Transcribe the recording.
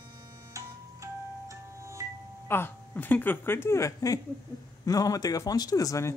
Ah, vin krokodile, hey. Nu am telefon și tu zvoni.